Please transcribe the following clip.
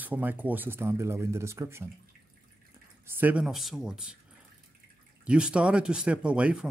For my courses down below in the description. Seven of Swords. You started to step away from